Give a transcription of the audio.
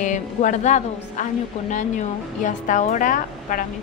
Guardados año con año, y hasta ahora para mí.